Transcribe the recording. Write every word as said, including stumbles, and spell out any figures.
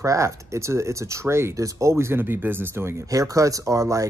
Craft. It's a, it's a trade. There's always gonna be business doing it. Haircuts are like